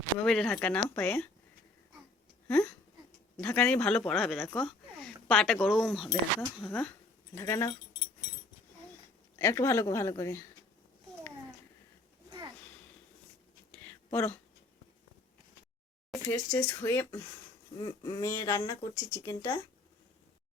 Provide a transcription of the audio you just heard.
বাবা, এটা ঢাকা নাও পায়ে। হ্যাঁ, ঢাকা নিয়ে ভালো পড়া হবে। দেখো পাটা গরম হবে। দেখো বাবা, ঢাকা নাও একটু ভালো করে, ভালো করে পড়ো। ফ্রেশ ট্রেশ হয়ে মেয়ে রান্না করছে চিকেনটা।